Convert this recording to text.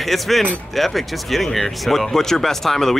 It's been epic just getting here. So. What's your best time of the week?